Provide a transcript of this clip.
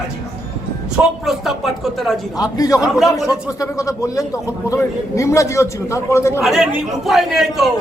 রাজি নয়, শোক প্রস্তাব পাঠ করতে রাজি নয়। আপনি যখন প্রথমে শোক প্রস্তাবের কথা বললেন তখন প্রথমে নিমরাজি হচ্ছিল, তারপরে দেখলাম আরে উপায় নেই তো।